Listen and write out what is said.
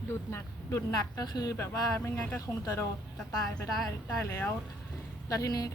ดูดหนัก ดูดหนักก็คือแบบว่าไม่งั้นก็คงจะโดนจะตายไปได้แล้ว แล้วทีนี้